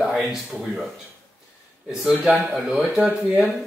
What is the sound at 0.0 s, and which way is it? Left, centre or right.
Speech, centre.